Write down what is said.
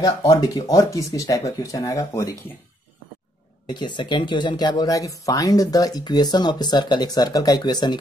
और देखिए और किस किस टाइप का क्वेश्चन आएगा वो देखिए। देखिए सेकेंड क्वेश्चन क्या बोल रहा है कि find the equation of a circle, एक सर्कल का इक्वेशन।